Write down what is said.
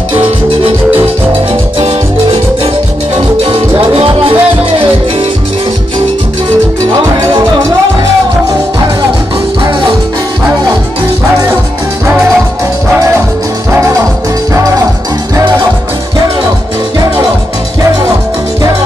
Y arriba la gente. ¡Vámonos, los novios!